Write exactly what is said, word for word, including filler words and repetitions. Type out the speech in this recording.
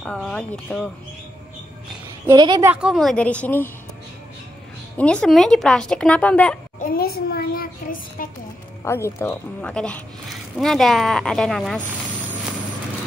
Oh gitu. Jadi deh Mbak, aku mulai dari sini. Ini semuanya di plastik, kenapa Mbak? Ini semuanya crispek ya. Oh gitu. Hmm, oke deh. Ini ada ada nanas.